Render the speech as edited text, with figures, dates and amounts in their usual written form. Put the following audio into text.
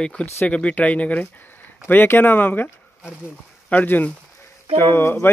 खुद से कभी ट्राई ना करें। भैया क्या नाम है आपका? अर्जुन। अर्जुन। तो भाई।